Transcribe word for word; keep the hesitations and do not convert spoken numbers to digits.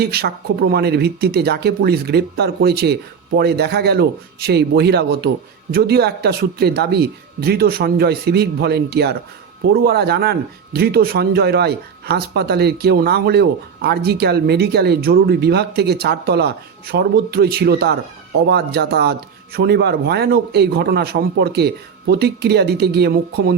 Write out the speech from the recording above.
সাক্ষ্য প্রমাণের ভিত্তিতে যাকে পুলিশ গ্রেপ্তার করেছে, পরে দেখা গেল সেই বহিরাগত। যদিও একটা সূত্রে দাবি, ধৃত সঞ্জয় সিভিক ভলেন্টিয়ার। পড়ুয়ারা জানান, ধৃত সঞ্জয় রায় হাসপাতালের কেউ না হলেও আরজিকর মেডিকেলের জরুরি বিভাগ থেকে চারতলা সর্বত্রই ছিল তার অবাধ যাতায়াত। শনিবার ভয়ানক এই ঘটনা সম্পর্কে প্রতিক্রিয়া দিতে গিয়ে মুখ্যমন্ত্রী।